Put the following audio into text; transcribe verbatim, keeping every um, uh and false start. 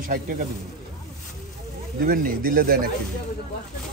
ষাট টাকা দিব, দিবেন নি? দিলে দেন এক কেজি।